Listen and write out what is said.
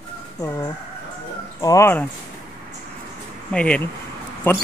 โอ้ อ๋อ ไม่เห็น ฝน